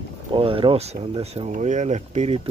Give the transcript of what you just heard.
Poderosa, donde se movía el espíritu.